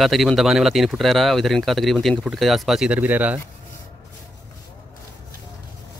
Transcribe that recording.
तकरीबन दबाने वाला 3 फुट रह रहा है और इधर इनका तकरीबन 3 फुट के आसपास इधर भी रह रहा है।